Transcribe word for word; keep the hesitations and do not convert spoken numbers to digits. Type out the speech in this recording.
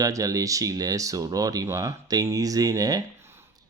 ချက်လေးရှိလဲဆိုတော့ဒီမှာသိမ်ကြီးဈေးနဲ့။